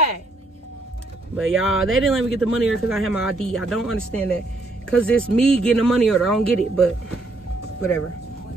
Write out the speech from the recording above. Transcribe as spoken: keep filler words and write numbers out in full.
But y'all, they didn't let me get the money order because I had my I D. I don't understand that. Because it's me getting the money order. I don't get it, but whatever.